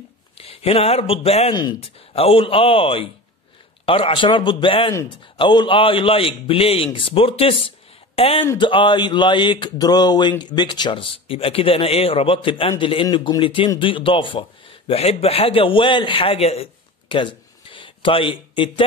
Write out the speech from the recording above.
هنا هربط ب and، أقول I، عشان اربط ب and أقول I like playing sports and I like drawing pictures. يبقى كده أنا إيه؟ ربطت ب and لأن الجملتين دي اضافه، بحب حاجة والحاجة كذا. طيب.